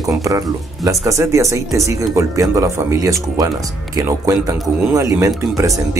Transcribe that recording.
Comprarlo. La escasez de aceite sigue golpeando a las familias cubanas, que no cuentan con un alimento imprescindible.